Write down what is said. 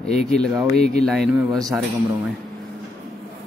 एक ही लगाओ, एक ही लाइन में बस सारे कमरों में।